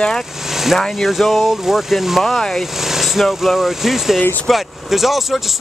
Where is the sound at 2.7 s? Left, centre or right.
Centre.